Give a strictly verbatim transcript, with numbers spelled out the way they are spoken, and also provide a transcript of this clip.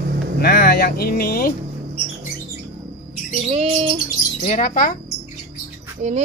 Nah, yang ini Ini berapa? Ini.